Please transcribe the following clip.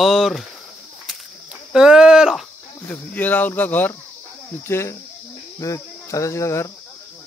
और देखो ये रहा उनका घर, नीचे मेरे चाचा जी का घर।